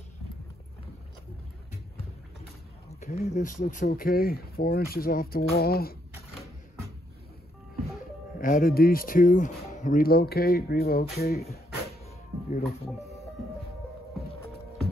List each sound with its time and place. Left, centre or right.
3.0 s speech: left
8.4 s speech: left
12.4 s speech: left